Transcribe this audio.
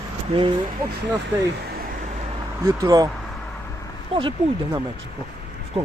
O 13 jutro może pójdę na meczyk.